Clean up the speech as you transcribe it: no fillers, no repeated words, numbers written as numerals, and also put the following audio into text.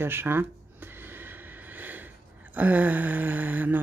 Cieszę. No.